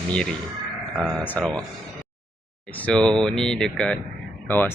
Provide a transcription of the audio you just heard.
Miri, Sarawak. So ni dekat kawasan.